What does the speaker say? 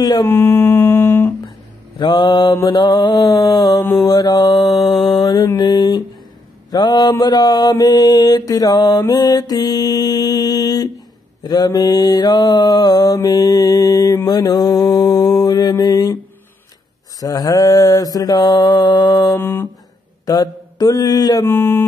राम नाम वरानने। राम रामेति रामेति रमे रामे मनोरमे। सहस्रनाम तत्तुल्यम।